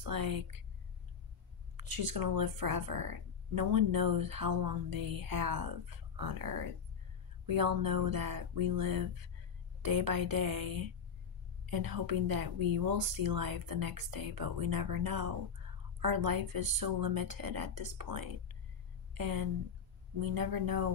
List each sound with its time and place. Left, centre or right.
0.0 s speech: right
1.8 s speech: right